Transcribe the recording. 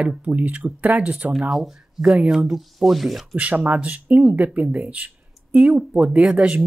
Político tradicional ganhando poder, os chamados independentes, e o poder das